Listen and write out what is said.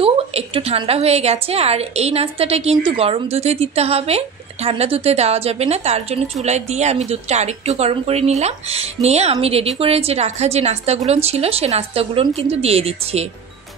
একটু ঠান্ডা হয়ে গেছে। আর এই নাস্তাটা কিন্তু গরম দুধে দিতে হবে, ঠান্ডা দুধে দেওয়া যাবে না। তার জন্য চুলায় দিয়ে আমি দুধটা আরেকটু গরম করে নিলাম। নিয়ে আমি রেডি করে যে রাখা যে নাস্তাগুলো ছিল সে নাস্তাগুলো কিন্তু দিয়ে দিচ্ছি।